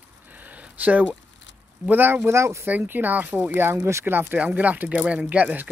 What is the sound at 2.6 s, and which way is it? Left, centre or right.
Speech, right.